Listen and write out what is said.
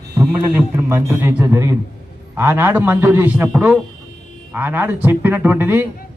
తుమ్మిళ్ళ లిఫ్ట్ను మంజూరు చేయించడం జరిగింది. ఆనాడు మంజూరు చేసినప్పుడు ఆనాడు చెప్పినటువంటిది.